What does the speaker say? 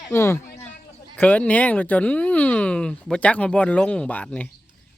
เขินแฮงจนบ่จักมาบ่อนลงบาดนี่